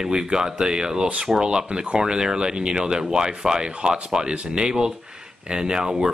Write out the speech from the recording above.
And we've got the little swirl up in the corner there letting you know that Wi-Fi hotspot is enabled. And now we're